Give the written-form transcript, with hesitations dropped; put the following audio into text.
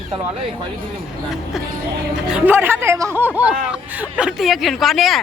ตลอดเลยข่อยอยู่ที่นี่นะ บ่ทันได้เว้า ดนตรีขึ้นก่อนเนี่ย